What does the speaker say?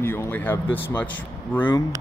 You only have this much room.